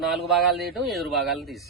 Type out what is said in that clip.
నాలుగు భాగాలు తీయటం, ఎదురు భాగాలు తీసి.